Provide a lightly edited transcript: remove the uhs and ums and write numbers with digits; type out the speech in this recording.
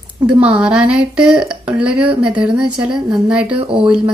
ഇത് മാറാനായിട്ട് ഉള്ളൊരു മെത്തേഡ് എന്ന് വെച്ചാൽ നന്നായിട്ട് ഓയിൽ